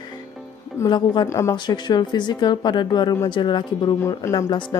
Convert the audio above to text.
Melakukan amak seksual fizikal pada dua remaja lelaki berumur 16 dan